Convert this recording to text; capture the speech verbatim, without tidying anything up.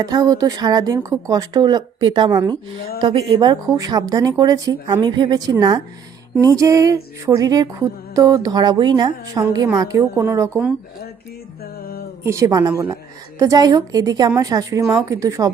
ব্যথা হতো, সারাদিন খুব কষ্ট পেতাম আমি। তবে এবার খুব সাবধানে করেছি। আমি ভেবেছি না, নিজের শরীরের খুঁত তো ধরাবই না, সঙ্গে মাকেও কোনো রকম এসে বানাবো না। তো যাই হোক, এদিকে আমার শাশুড়ি মাও কিন্তু সব।